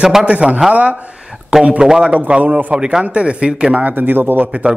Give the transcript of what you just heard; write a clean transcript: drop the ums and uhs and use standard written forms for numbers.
Esa parte zanjada, comprobada con cada uno de los fabricantes, decir que me han atendido todo espectacular.